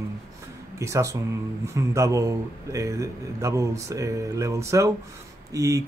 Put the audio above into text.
quizás un double level cell. Y